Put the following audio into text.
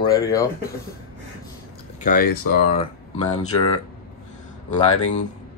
Radio. Kai is our manager, lighting.